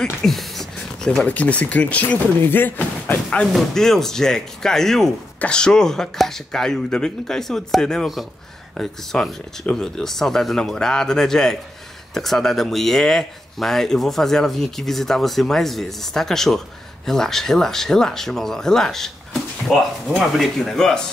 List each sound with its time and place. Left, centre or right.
0.0 s a sound: centre
1.2 s speech: centre
3.5 s speech: centre